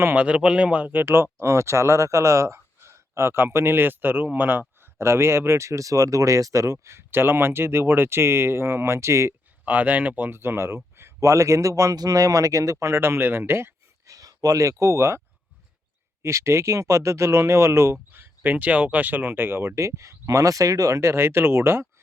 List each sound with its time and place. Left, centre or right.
0.0 s speech: right
4.8 s speech: right
9.6 s speech: right
14.1 s speech: right
16.2 s speech: right